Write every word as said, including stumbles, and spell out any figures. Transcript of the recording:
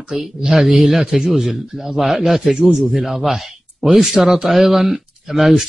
هذه لا تجوز لا تجوز في الأضاحي. ويشترط أيضا كما.